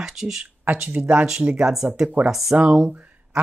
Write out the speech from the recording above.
Artes, atividades ligadas à decoração,